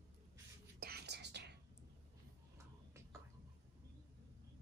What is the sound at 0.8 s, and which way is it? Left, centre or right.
Whispering, right.